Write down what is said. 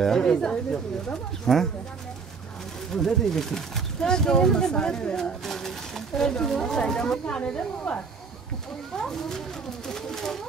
Ya. Ha? Ne diyeceksin? Öyle olmasaydı. Bir tane de bu var.